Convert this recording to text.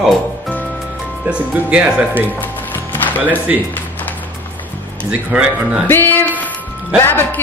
Oh, that's a good guess, I think. But let's see. Is it correct or not? Beef barbecue.